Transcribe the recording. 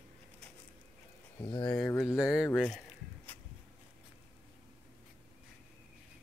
Larry, Larry.